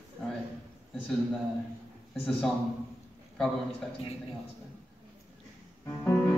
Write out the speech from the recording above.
All right, this is a song. Probably weren't expecting anything else, but.